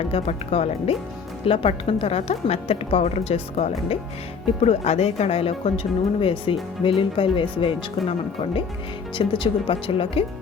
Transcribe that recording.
పట్టుకోవాలండి. ఇలా పట్టుకున్న తర్వాత మెత్తటి పౌడర్ చేసుకోవాలండి. ఇప్పుడు అదే కడాయిలో కొంచెం నూనె వేసి వెల్లుల్లిపాయలు వేసి వేయించుకున్నాం అనుకోండి, చింత చిగురు పచ్చళ్ళలోకి.